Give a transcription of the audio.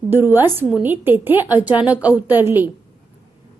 दुर्वास मुनी तेथे अचानक अवतरले.